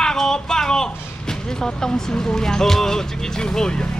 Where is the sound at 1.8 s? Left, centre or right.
Centre.